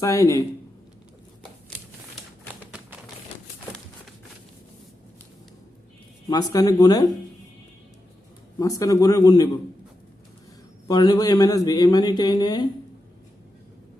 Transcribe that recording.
Sin A। মাঝখানে গুণের গুণ নেব, পরে নেব এ মাইনাস বি, এ মানে টেন এ।